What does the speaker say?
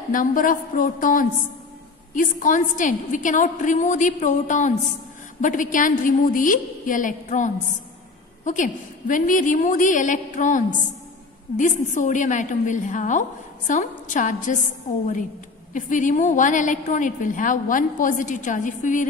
Number of protons is constant. We cannot remove the protons, but we can remove the electrons. Okay, when we remove the electrons, this sodium atom will have some charges over it. If we remove one electron, it will have one positive charge. If we